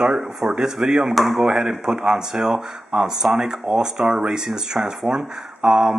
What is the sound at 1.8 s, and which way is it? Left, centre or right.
Speech, centre.